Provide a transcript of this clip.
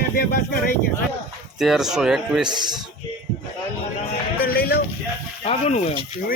1321. લઈ લઉં. આ કોનું?